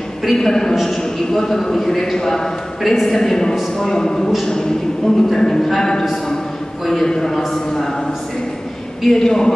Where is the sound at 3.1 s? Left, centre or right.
Centre.